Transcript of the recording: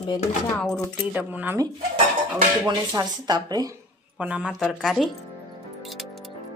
ବେଲିଛେଁ ଆଉ ରୁଟିଟା ବନାମି। ଆଉ ରୁଟି ବନେଇ ସାରସି, ତାପରେ ବନାମା ତରକାରୀ।